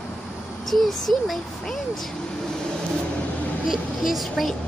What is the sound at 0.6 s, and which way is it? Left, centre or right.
Speech, centre.